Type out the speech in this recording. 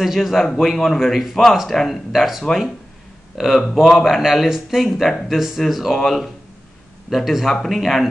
Messages are going on very fast, and that's why Bob and Alice think that this is all that is happening and